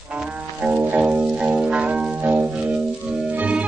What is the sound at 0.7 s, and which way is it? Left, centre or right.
Music, right.